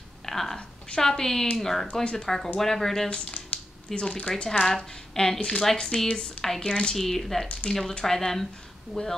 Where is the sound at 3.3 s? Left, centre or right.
Left.